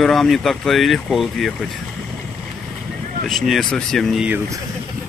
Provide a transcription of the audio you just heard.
Не так-то и легко тут ехать. Точнее, совсем не едут.